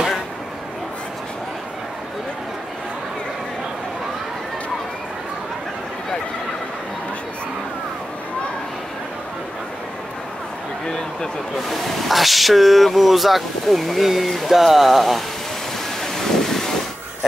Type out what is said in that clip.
Achamos a comida!